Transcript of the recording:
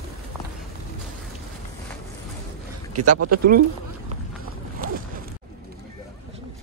Kita foto dulu.